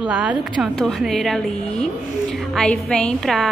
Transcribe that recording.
Lado, que tem uma torneira ali. Aí vem pra